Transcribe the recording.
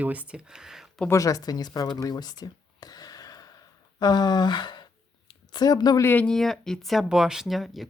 По божественній справедливості. Це обновлення і ця башня.